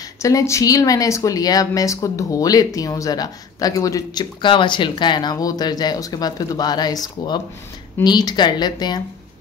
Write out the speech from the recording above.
चलें, छील मैंने इसको लिया है, अब मैं इसको धो लेती हूँ ज़रा, ताकि वो जो चिपका हुआ छिलका है ना वो उतर जाए। उसके बाद फिर दोबारा इसको अब नीट कर लेते हैं।